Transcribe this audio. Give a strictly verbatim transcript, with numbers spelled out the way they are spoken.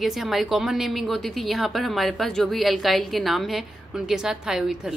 से हमारी common naming होती थी, यहाँ पर हमारे पास जो भी एल्काइल के नाम है उनके साथ थायोईथर।